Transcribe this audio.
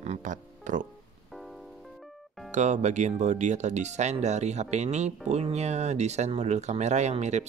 4 Pro. Ke bagian bodi atau desain dari HP ini punya desain model kamera yang mirip.